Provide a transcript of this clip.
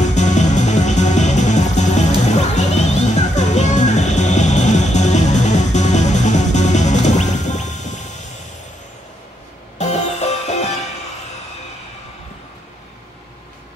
これでいいのかにゃ。